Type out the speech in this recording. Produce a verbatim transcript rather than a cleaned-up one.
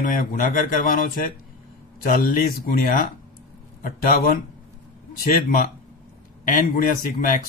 અહીંયા ગુણાકાર કરવાનો છે. ચાલીસ ગુણ્યા અઠ્ઠાવન છેદમાં એન ગુણ્યા સિગ્મા એક્સ.